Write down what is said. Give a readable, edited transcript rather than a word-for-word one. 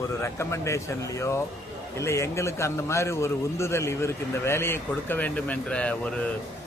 ஒரு ரெக்கமெண்டேஷன்லேயோ இல்லை எங்களுக்கு அந்த மாதிரி ஒரு உந்துதல் இவருக்கு இந்த வேலையை கொடுக்க வேண்டும் என்ற ஒரு